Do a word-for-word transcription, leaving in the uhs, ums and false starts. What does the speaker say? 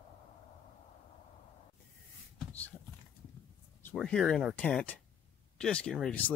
So, so we're here in our tent, just getting ready to sleep.